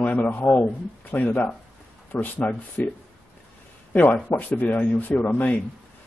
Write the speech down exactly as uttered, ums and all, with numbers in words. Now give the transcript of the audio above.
Diameter hole, clean it up for a snug fit. Anyway, watch the video and you'll see what I mean.